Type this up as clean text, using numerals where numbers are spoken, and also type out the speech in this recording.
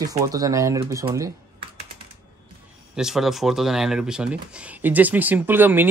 ₹4,900 only. Just for the ₹4,900 only. ఇది just మీకు సింపుల్గా మినీ.